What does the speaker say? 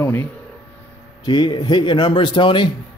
Tony. Do you hit your numbers, Tony?